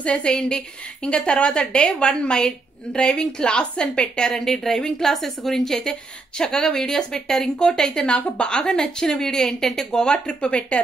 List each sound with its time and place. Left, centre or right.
0.0 s a woman's voice: left
0.3 s a woman's voice: left
3.4 s a woman's voice: left
4.3 s a woman's voice: centre
4.7 s a woman's voice: left
5.0 s a woman's voice: centre
5.8 s a woman's voice: left
8.4 s a woman's voice: left
10.4 s a woman's voice: left